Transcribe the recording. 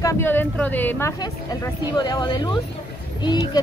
Cambio dentro de Majes, el recibo de agua de luz y que